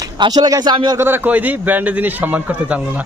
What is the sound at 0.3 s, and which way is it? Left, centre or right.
Speech, right.